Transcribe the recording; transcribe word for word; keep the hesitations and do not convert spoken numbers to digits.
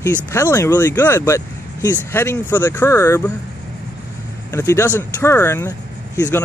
He's pedaling really good, but he's heading for the curb. And if he doesn't turn, he's gonna